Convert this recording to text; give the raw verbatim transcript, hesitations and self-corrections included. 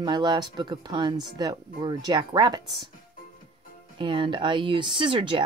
My last book of puns that were jackrabbits. And I used Scissor Jack.